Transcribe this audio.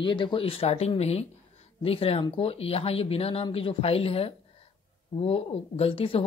ये देखो स्टार्टिंग में ही दिख रहा है हमको, यहाँ ये बिना नाम की जो फाइल है वो गलती से।